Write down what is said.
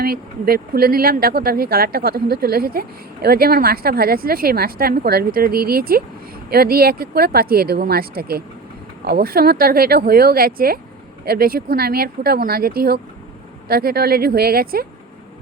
আমি খুলে নিলাম। দেখো তরকারি কালারটা কত সুন্দর চলে এসেছে। এবার যে আমার মাছটা ভাজা ছিল সেই মাছটা আমি কড়ার ভিতরে দিয়ে দিয়েছি। এবার দিয়ে এক এক করে পাতিয়ে দেবো মাছটাকে। অবশ্য আমার তরকারিটা হয়েও গেছে, এর বেশিক্ষণ আমি আর ফুটাবো না, যেটি হোক তরকারিটা অলরেডি হয়ে গেছে।